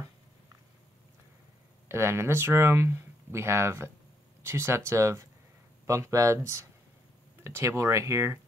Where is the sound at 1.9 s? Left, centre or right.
Right.